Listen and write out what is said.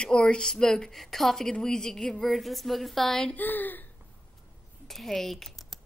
Orange smoke, coughing and wheezing converts the smoke is fine. Take.